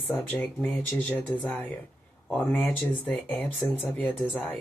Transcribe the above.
Subject matches your desire or matches the absence of your desire.